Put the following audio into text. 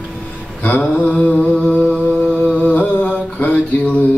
Как ходил.